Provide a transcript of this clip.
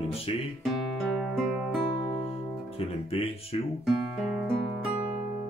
En C til en B7.